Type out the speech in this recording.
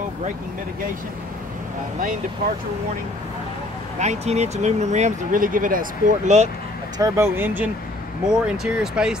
Braking mitigation, lane departure warning, 19-inch aluminum rims to really give it that sport look, a turbo engine, more interior space.